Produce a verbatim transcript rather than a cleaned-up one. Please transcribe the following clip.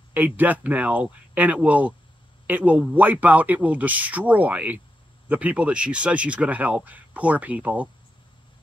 A death knell, and it will, it will wipe out, it will destroy the people that she says she's gonna help. Poor people.